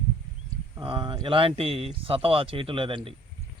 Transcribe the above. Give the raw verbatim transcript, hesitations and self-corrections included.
ఆ, ఎలాంటి సతవ చేయటం లేదండి.